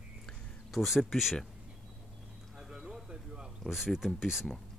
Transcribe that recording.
To vse piše v Svetem pismu.